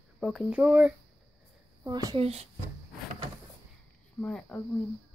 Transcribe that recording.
Broken drawer, washers, my ugly.